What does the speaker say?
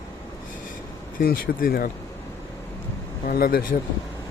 300 দিনার বাংলাদেশের।